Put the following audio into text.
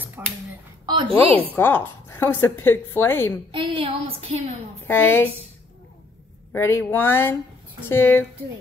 Part of it. Oh, jeez. Whoa, God. That was a big flame. And it almost came in my face. Ready? 1, 2, 3.